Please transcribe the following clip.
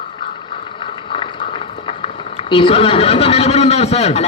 అంతా నిలబడి ఉన్నారు సార్.